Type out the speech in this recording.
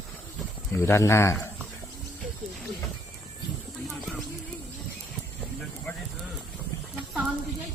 อยู่ด้านหน้า